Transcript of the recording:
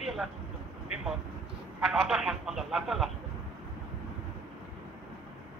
Medial aspect of the femur and other hand on the lateral aspect.